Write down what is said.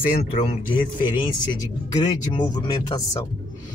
Centro de referência de grande movimentação.